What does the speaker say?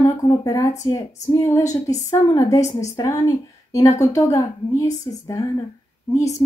Nakon operacije smio je ležati samo na desnoj strani i nakon toga mjesec dana nije smio.